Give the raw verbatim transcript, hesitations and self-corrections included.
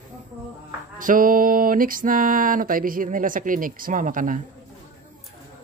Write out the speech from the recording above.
So, next na ano tayo, bisita nila sa clinic, sumama ka na.